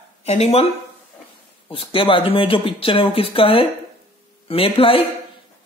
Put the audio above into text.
Animal. उसके बाजू में जो पिक्चर है वो किसका है? मेफ्लाई।